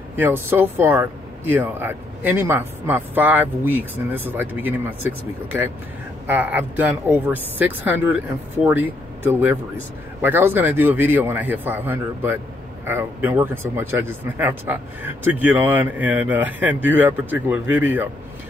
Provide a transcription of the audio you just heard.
You know, so far, you know, ending my 5 weeks, and this is like the beginning of my 6th week, okay? I've done over 640 deliveries. Like, I was going to do a video when I hit 500, but I've been working so much I just didn't have time to get on and do that particular video.